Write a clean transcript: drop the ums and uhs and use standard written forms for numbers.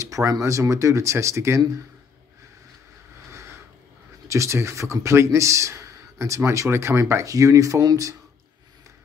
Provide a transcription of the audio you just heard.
Parameters, and we'll do the test again just for completeness and to make sure they're coming back uniformed.